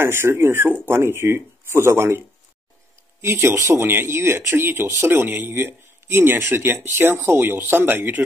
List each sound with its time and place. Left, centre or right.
0.0 s speech: right